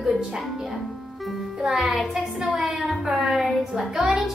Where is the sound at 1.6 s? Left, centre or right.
Centre.